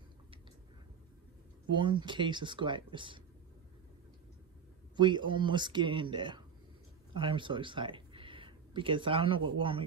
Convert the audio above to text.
1K subscribers. We almost get in there. I'm so excited because I don't know what wrong.